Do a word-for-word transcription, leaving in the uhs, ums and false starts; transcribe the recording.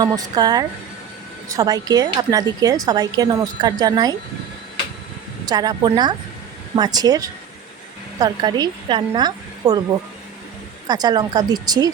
নমস্কার সবাইকে, আপনাদিকে সবাইকে নমস্কার জানাই। চারাপোনা মাছের তরকারি রান্না করব। কাঁচা লঙ্কা দিচ্ছি।